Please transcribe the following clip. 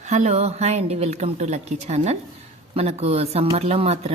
Hello hi అండి, welcome to lucky channel. మనకు సమ్మర్లో మాత్రం.